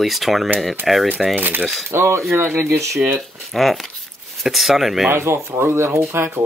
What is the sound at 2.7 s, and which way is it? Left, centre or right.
Speech, right.